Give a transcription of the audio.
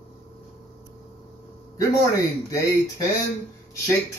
Good morning, day 10, shake.